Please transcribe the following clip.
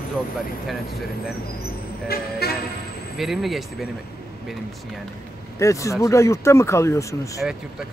Oldular internet üzerinden. Yani verimli geçti benim için yani. Evet, siz burada yurtta mı kalıyorsunuz? Evet, yurtta.